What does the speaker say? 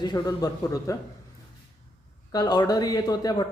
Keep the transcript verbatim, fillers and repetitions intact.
Schedule भरपूर होतं. काल ऑर्डरही येत होत्या, बट.